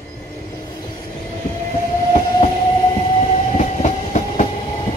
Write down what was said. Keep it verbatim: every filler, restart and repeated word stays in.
(no speech)